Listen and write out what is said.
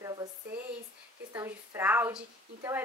Pra vocês, questão de fraude, então é